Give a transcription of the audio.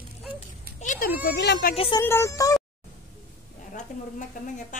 Itu mi kubilang pakai sandal toh. Ya, rate mo rumah kamanya, Pak.